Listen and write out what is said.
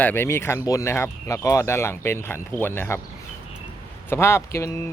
ใบมีดคันบนนะครับ แล้วก็ด้านหลังเป็นผันพวนนะครับ สภาพเป็น